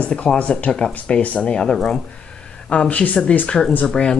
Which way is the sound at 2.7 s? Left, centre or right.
Left.